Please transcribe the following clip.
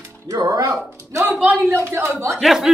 You're out. No, Barney knocked it over. Yes,